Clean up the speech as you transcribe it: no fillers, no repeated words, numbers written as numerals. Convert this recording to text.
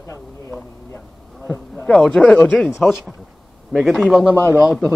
像无业游民一样。干，我觉得你超强，每个地方他妈的都要。